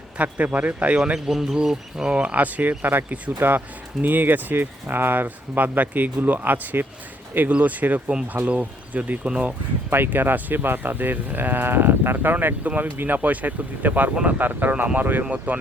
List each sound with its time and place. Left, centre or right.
0.2 s speech: right
1.3 s speech: centre
2.1 s speech: right
9.9 s speech: right